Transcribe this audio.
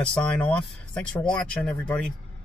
Sign off. Thanks for watching, everybody.